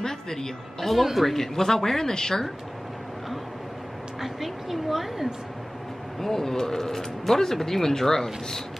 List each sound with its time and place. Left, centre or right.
0.0 s speech: centre
0.8 s speech: centre
1.3 s speech: centre
4.2 s speech: centre
6.1 s speech: centre